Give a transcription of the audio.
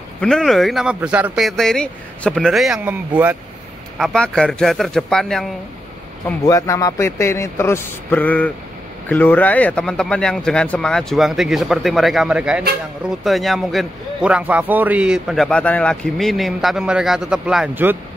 Bener loh, ini nama besar PT ini sebenarnya yang membuat apa garda terdepan yang membuat nama PT ini terus bergelora ya teman-teman yang dengan semangat juang tinggi seperti mereka-mereka ini yang rutenya mungkin kurang favorit, pendapatannya lagi minim, tapi mereka tetap lanjut.